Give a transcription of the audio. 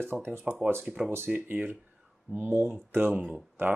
Então tem os pacotes aqui para você ir montando, tá?